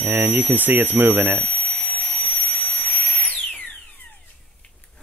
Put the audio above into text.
And you can see it's moving it.